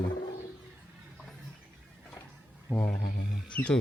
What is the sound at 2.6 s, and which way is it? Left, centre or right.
Speech, left.